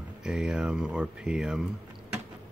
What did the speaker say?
AM or PM.